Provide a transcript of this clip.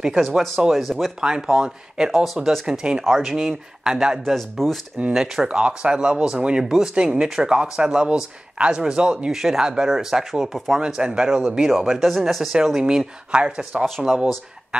Because what's so is with pine pollen, it also does contain arginine, and that does boost nitric oxide levels. And when you're boosting nitric oxide levels, as a result, you should have better sexual performance and better libido. But it doesn't necessarily mean higher testosterone levels.